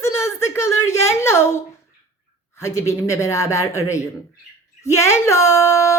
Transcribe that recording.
Musunuz the color yellow? Hadi benimle beraber arayın. Yellow.